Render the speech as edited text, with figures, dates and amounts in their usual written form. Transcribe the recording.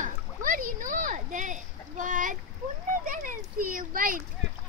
What do you know? That but பொண்ணு தானே see bite.